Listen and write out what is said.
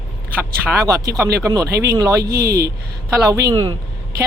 ขับช้ากว่าที่ความเร็วกำหนดให้วิ่ง120ถ้าเราวิ่งแค่